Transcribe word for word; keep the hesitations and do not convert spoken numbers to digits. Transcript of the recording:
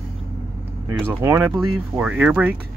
There's a horn, I believe, or air brake.